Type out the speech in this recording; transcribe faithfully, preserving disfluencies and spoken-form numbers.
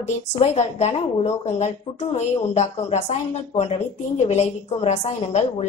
சுவைகள், கன உலோகங்கள், புற்றுநோயை உண்டாக்கும் ரசாயனங்கள் போன்றவை தீங்கு விளைவிக்கும் ரசாயனங்கள்.